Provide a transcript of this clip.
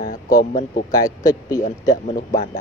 ក៏មិនពូកែគេចពីអន្ទាក់មនុស្សបានដែរ។